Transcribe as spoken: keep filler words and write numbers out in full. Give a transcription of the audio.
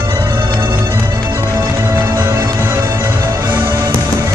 (no speech)